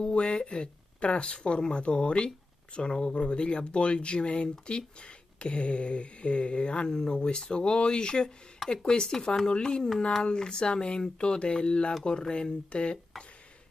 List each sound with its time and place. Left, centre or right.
0.0 s speech: left